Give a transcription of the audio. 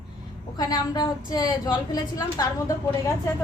ওখানে আমরা হচ্ছে জল ফেলেছিলাম, তার মধ্যে পড়ে গেছে। তো।